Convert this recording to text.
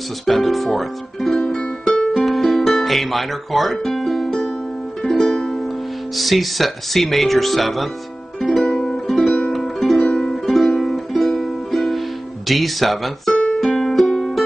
Suspended fourth. A minor chord, C major seventh, D seventh,